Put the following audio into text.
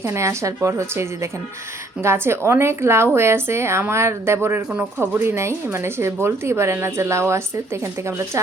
এখানে আসার পর হচ্ছে এই যে দেখেন গাছে অনেক লাউ হয়ে আছে। আমার দেবরের কোনো খবরই নাই, মানে সে বলতেই পারে না যে লাউ আছে। তো এখান থেকে আমরা